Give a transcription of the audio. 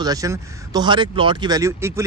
Position, तो हर एक plot की वैल्यू इक्वली।